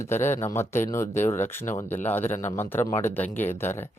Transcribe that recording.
ನಮ್ಮ ಅತ್ತೆ ಇನ್ನೂ ದೇವ್ರ ರಕ್ಷಣೆ ಹೊಂದಿಲ್ಲ, ಆದರೆ ನಮ್ಮ ಮಂತ್ರ ಮಾಡಿದ್ದಂಗೆ ಇದ್ದಾರೆ.